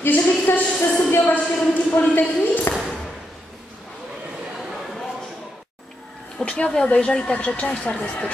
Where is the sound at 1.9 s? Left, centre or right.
Left.